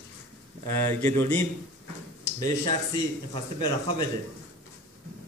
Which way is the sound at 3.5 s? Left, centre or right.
Right.